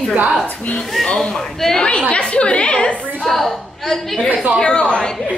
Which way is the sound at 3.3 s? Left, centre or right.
Centre.